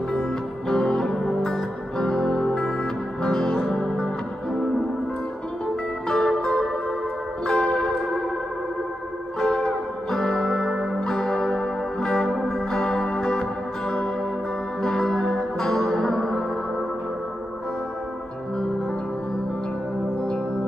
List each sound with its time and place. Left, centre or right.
0.1 s music: centre
6.0 s music: centre
9.4 s music: centre